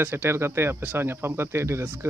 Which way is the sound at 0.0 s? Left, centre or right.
Right.